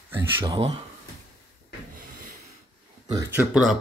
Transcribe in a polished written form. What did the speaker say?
And shower. Beh, c'è pure la.